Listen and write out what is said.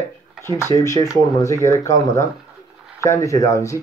Kimseye bir şey sormanıza gerek kalmadan kendi tedavinizi